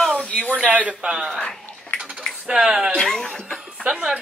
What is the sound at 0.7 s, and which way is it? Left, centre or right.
Speech, right.